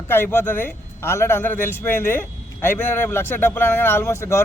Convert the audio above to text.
అయిపోతుంది. ఆల్రెడీ అందరికి తెలిసిపోయింది. అయిపోయింది. రేపు 1,00,000 డబ్బులు అనగానే ఆల్మోస్ట్.